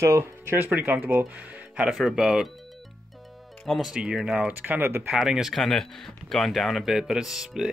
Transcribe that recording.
So chair's pretty comfortable. Had it for about almost a year now. It's kind of, the padding has kind of gone down a bit, but it's